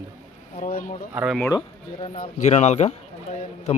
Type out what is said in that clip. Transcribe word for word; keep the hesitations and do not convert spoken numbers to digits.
అరవై మూడు. అరవై మూడు. జీరో నాలుగు. జీరో నాలుగు. తొంభై ఎనిమిది.